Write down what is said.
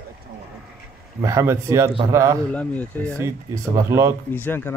Maxamed Siyaad Barre ah, Rasiid iyo sabarloog. Miisaankana.